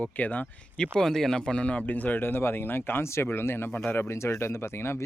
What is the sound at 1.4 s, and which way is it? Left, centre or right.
Speech, centre.